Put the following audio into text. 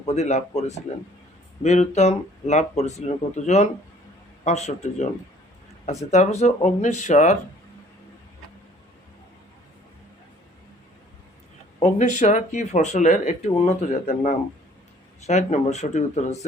উপাধি লাভ করেছিলেন? বীর উত্তম লাভ করেছিলেন কতজন? 68 জন। আচ্ছা, তারপর হচ্ছে অগ্নিশ্বর। অগ্নিশ্বর কি ফসলের একটি উন্নত জাতের নাম? 60 নম্বর সঠিক উত্তর হচ্ছে।